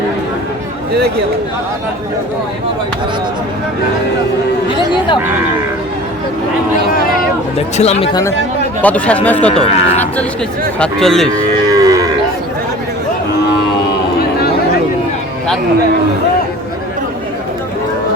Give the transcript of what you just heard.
দেখছিলাম এখানে কত শেষ ম্যাচ কত? 47। 47।